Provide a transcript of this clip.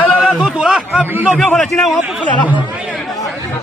来来来，都走了，啊，老别回来，今天我不出来了。